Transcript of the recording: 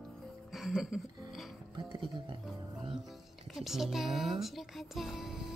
아빠 데리고 가요. 갑시다. 시루 가자.